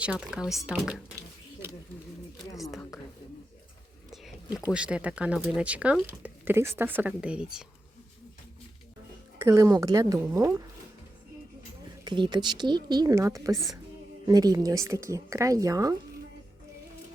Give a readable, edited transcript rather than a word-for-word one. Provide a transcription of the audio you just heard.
Дівчатка, ось так. Ось так. І коштує така новиночка 349. Килимок для дому, квіточки і надпис, нерівні ось такі края.